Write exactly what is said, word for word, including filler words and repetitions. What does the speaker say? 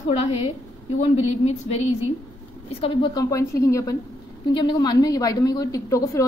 थोड़ा है, you won't believe me, it's very easy. इसका भी बहुत कम पॉइंट्स लिखेंगे अपन, क्योंकि अपने को मालूम है ये विटामिन को टोकोफेरॉल।